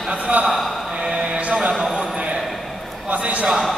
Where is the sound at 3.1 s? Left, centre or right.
Right.